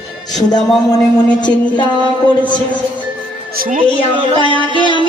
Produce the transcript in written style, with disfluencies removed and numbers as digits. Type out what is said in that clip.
সুদামা মনে মনে চিন্তা করছে, এই আমটা আগে আমি।